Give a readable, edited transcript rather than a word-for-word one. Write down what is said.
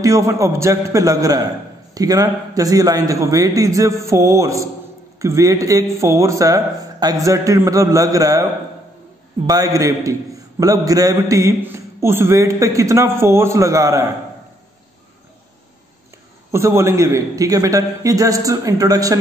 Of an object पे लग रहा है, ठीक है ना। जैसे ये लाइन देखो, weight is a force, कि वेट एक फोर्स है, एक्सर्टेड मतलब लग रहा है बाय ग्रेविटी, मतलब ग्रेविटी उस वेट पे कितना फोर्स लगा रहा है उसे बोलेंगे वेट, ठीक है बेटा। ये जस्ट इंट्रोडक्शन।